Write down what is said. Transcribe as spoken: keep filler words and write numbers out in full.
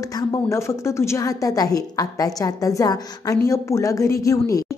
थांबवणं फक्त तुझ्या हातात आहे. आताच्या आता जा आणि अप्पूला घरी घेऊन ये.